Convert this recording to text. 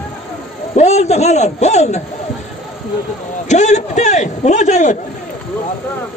Болду, халал, болду. Жайгөт, ey, ulan Жайгөт.